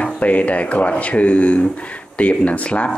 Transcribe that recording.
ពេលដែលគាត់ឈឺទៀបនឹងស្លាប់។